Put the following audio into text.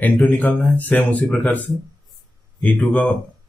N2 निकालना है, same उसी प्रकार से E2 का।